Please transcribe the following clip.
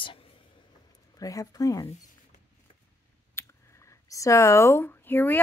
But I have plans. So here we